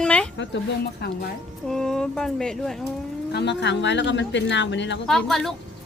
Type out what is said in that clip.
ไหม เขาตัวเบื้องมาขังไว้ โอ้บ้านเบะด้วยโอ้ เอามาขังไว้แล้วก็มันเป็นน้ำวันนี้เราก็ พอ กิน ก่อนลูก